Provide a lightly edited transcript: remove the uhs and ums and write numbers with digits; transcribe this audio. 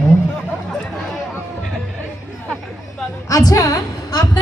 আচ্ছা, আপনার।